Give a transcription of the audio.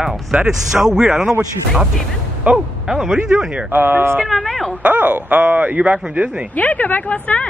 House. That is so weird. I don't know what she's up to. Oh, Ellen, what are you doing here? I'm just getting my mail. Oh, you're back from Disney. Yeah, I got back last night.